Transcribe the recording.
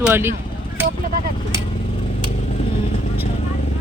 वाली. टोपलं बघा. छान.